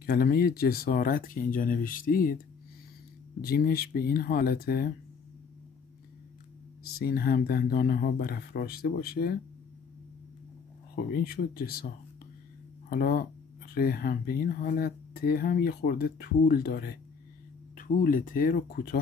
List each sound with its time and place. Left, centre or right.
0.0 s speech: left
7.0 s speech: left
11.1 s speech: left
12.9 s speech: left